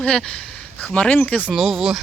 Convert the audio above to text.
Хмаринки знову.